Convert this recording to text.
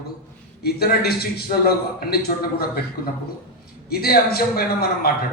ఇతర డిస్ట్రిక్ట్స్లలో అన్ని చోట్ల కూడా పెట్టుకున్నప్పుడు ఇదే అంశం పైన మనం మాట్లాడుతున్నాం.